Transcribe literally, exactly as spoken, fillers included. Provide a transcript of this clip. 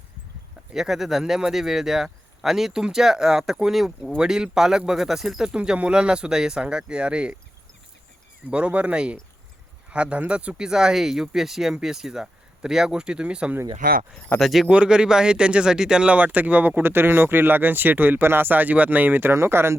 एखाद्या धंद्यामध्ये वेळ द्या. आणि तुमच्या आता कोणी वडील पालक बघत असेल तर तुमच्या मुलांनासुद्धा हे सांगा की अरे बरोबर नाही, हा धंदा चुकीचा आहे U P S C M P S सीचा. तर या गोष्टी तुम्ही समजून घ्या. हां, आता जे गोरगरीब आहे त्यांच्यासाठी त्यांना वाटतं की बाबा कुठंतरी नोकरी लागेल, सेट होईल, पण असं अजिबात नाही मित्रांनो, कारण.